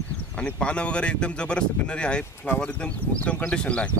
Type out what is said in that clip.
आणि पानं वगैरे एकदम जबरदस्त ग्रीनरी आहे, फ्लावर एकदम उत्तम कंडिशनला आहे.